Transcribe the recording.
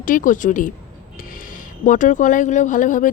কচুরি। মটর কলাইগুলো ভালোভাবে।